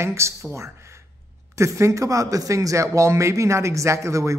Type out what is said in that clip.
Thanks for. To think about the things that, while maybe not exactly the way